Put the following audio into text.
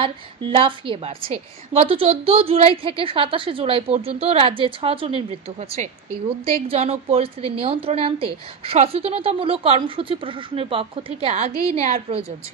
লাফিয়ে বাড়ছে। গত 14 জুলাই থেকে 27শে জুলাই পর্যন্ত রাজ্যে 6 জনের মৃত্যু হয়েছে। এই উদ্বেগজনক পরিস্থিতি নিয়ন্ত্রণে আনতে সচেতনতামূলক কর্মসূচি প্রশাসনের পক্ষ থেকে আগেই নেয়ার প্রয়োজন ছিল।